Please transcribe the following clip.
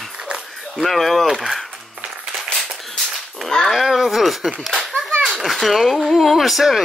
Nou, dan gaan we lopen. Ja, dat gaat goed. Oh, 7.